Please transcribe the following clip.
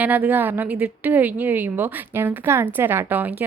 ഞാനത് കാരണം ഇതിട്ട് കഴിയുമ്പോൾ ഞാൻ നിങ്ങൾക്ക് കാണിച്ചു തരാം കേട്ടോ. എനിക്ക്.